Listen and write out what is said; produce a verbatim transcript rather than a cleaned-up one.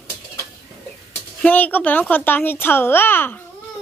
Này có phải không ta thì thở à?